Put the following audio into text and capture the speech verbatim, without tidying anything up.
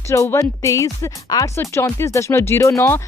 चौवन तेईस आठ सौ चौंतीस दशमलव जीरो नौ।